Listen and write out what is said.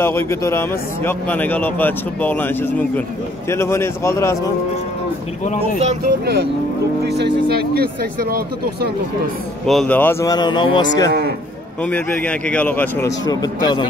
Qo'yib ketaveramiz. Yoqqaniga aloqaga chiqib bog'lanishingiz mumkin. Telefoningizni qoldirasizmi? Telefoningiz 94 988 86 99. Bo'ldi. Hozir mana Novvosga nomer bergan akaga aloqa chiqamiz. Shu bitta odam.